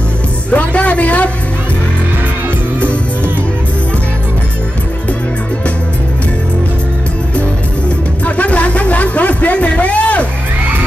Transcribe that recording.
ร้องได้ไหมครับ เอาทั้งหลังทั้งหลังขอเสียงหน่อยเร็ว